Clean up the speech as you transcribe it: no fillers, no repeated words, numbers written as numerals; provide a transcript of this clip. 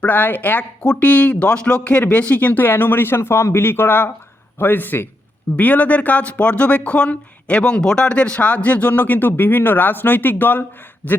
প্রায় 1 কোটি 10 লক্ষের বেশি কিন্তু এনুমারেশন ফর্ম বিলি করা হয়েছে। বিএলওদের কাজ পর্যবেক্ষণ এবং ভোটারদের সাহায্যের জন্য কিন্তু বিভিন্ন রাজনৈতিক দল যে।